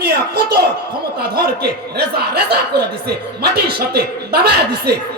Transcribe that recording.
কত ক্ষমতাধরকে রেজা রেজা করে দিছে, মাটির সাথে দাবায় দিছে।